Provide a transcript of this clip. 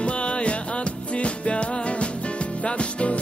Ума я от тебя, так что.